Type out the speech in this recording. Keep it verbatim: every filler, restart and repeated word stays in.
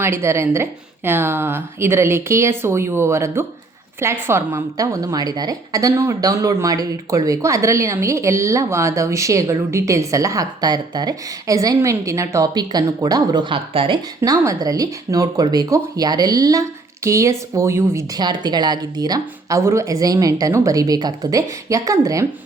ಮಾಡಿದ್ದಾರೆ ಅಂದರೆ, ಇದರಲ್ಲಿ K S O U ಅವರದ್ದು ಪ್ಲ್ಯಾಟ್ಫಾರ್ಮ್ ಅಂತ ಒಂದು ಮಾಡಿದ್ದಾರೆ. ಅದನ್ನು ಡೌನ್ಲೋಡ್ ಮಾಡಿ ಇಟ್ಕೊಳ್ಬೇಕು. ಅದರಲ್ಲಿ ನಮಗೆ ಎಲ್ಲವಾದ ವಿಷಯಗಳು, ಡೀಟೇಲ್ಸ್ ಎಲ್ಲ ಹಾಕ್ತಾ ಇರ್ತಾರೆ. ಅಸೈನ್ಮೆಂಟಿನ ಟಾಪಿಕ್ಕನ್ನು ಕೂಡ ಅವರು ಹಾಕ್ತಾರೆ. ನಾವು ಅದರಲ್ಲಿ ನೋಡ್ಕೊಳ್ಬೇಕು. ಯಾರೆಲ್ಲ K S O U ವಿದ್ಯಾರ್ಥಿಗಳಾಗಿದ್ದೀರಾ, ಅವರು ಅಸೈನ್ಮೆಂಟನ್ನು ಬರಿಬೇಕಾಗ್ತದೆ. ಯಾಕಂದರೆ.